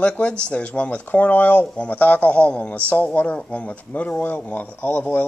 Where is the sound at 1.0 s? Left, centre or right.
Left.